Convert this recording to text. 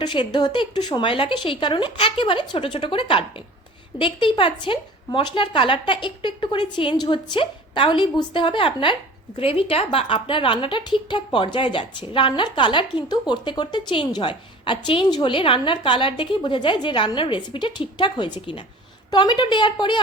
সেদ্ধ হতে একটু সময় লাগে, সেই কারণে একেবারে ছোট ছোট করে কাটবেন। দেখতেই পাচ্ছেন মশলার কালারটা একটু একটু করে চেঞ্জ হচ্ছে, তাহলেই বুঝতে হবে আপনার গ্রেভিটা বা আপনার রান্নাটা ঠিকঠাক পর্যায়ে যাচ্ছে। রান্নার কালার কিন্তু করতে করতে চেঞ্জ হয়, আর চেঞ্জ হলে রান্নার কালার দেখেই বোঝা যায় যে রান্নার রেসিপিটা ঠিকঠাক হয়েছে কিনা। টমেটো দেওয়ার পরে।